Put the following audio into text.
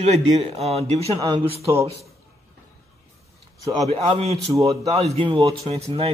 Where the deviation angle stops. So I'll be having it to what that is giving what 29.